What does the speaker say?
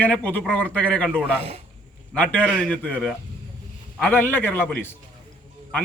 ഇങ്ങനെ പൊതുപ്രവർത്തകരെ കണ്ടുകൂടാ, നാട്ടുകാരെ നെഞ്ചത്ത് കയറുക, അതല്ല കേരള പോലീസ്.